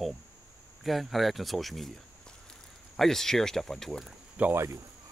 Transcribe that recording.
Home. Okay, how to act on social media. I just share stuff on Twitter. That's all I do.